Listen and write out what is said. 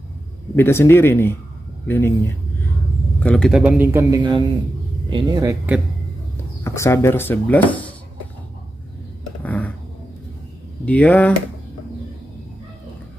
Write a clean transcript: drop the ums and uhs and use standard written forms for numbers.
Beda sendiri nih leaningnya. Kalau kita bandingkan dengan ini raket Axaber 11, nah, dia